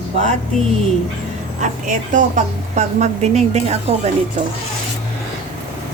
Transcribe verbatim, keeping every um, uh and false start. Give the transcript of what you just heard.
Bati. At eto, pag, pag magdinengdeng ako, ganito.